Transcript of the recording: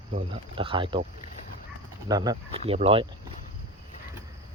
นู่นฮะตะข่ายตก นั่นนะเรียบร้อย